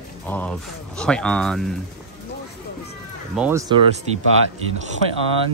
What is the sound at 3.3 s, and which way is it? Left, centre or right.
Speech, centre.